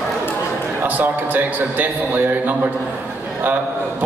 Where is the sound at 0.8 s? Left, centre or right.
Right.